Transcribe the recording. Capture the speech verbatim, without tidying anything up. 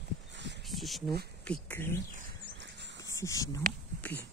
Das ist Schnuppi, gell? Das ist Schnuppi.